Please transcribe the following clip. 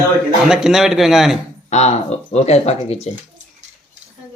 అందరు కింద పెట్టుకోం కానీ. ఓకే, అది పక్కకి ఇచ్చే.